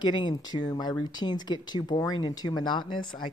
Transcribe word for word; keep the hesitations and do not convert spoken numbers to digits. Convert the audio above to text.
Getting into my routines get too boring and too monotonous, I